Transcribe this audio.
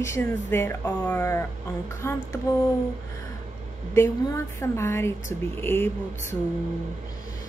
That are uncomfortable. They want somebody to be able to